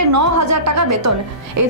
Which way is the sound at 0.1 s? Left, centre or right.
Right.